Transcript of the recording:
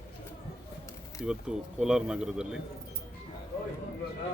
ಇವತ್ತು ಕೋಲಾರ ನಗರದಲ್ಲಿ.